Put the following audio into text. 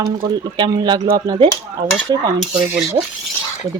কেমন লাগলো আপনাদের অবশ্যই কমেন্ট করে বলবে। যদি।